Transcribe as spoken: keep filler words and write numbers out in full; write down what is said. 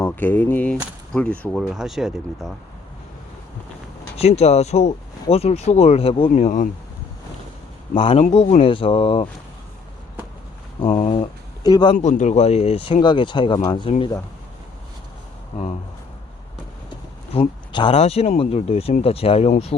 어, 개인이 분리수거를 하셔야 됩니다. 진짜 소, 옷을 수거를 해보면 많은 부분에서 어, 일반 분들과의 생각의 차이가 많습니다. 어, 잘 하시는 분들도 있습니다. 재활용 수.